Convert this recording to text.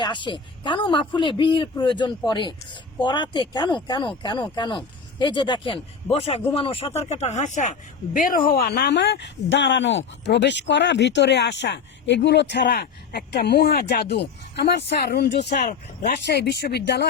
আসে? কেন মাফুলে বিহির প্রয়োজন পড়ে পড়াতে? কেন কেন কেন কেন? এই যে দেখেন, বসা, ঘুমানো, সাঁতার কাটা, হাসা, বের হওয়া, নামা, দাঁড়ানো, প্রবেশ করা, ভিতরে আসা, এগুলো ছাড়া একটা মহা জাদু। আমার স্যার রঞ্জু স্যার রাজশাহী বিশ্ববিদ্যালয়।